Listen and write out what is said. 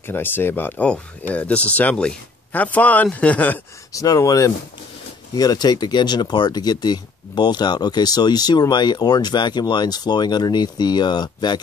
Can I say about, oh, yeah, disassembly. Have fun! It's another one of them. You got to take the engine apart to get the bolt out. Okay, so you see where my orange vacuum line's flowing underneath the vacuum.